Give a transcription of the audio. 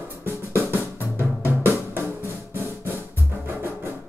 (no speech)